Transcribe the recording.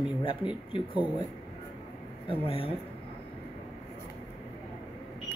Wrapping your cord around.